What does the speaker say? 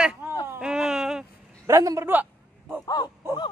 Berantem berdua.